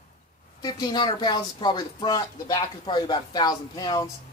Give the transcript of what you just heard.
1,500 pounds is probably the front. The back is probably about 1,000 pounds.